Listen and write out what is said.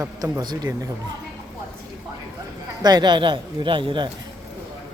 ครับตำรวจสวีเดนนะครับนี่ ได้ได้ได้อยู่ได้อยู่ได้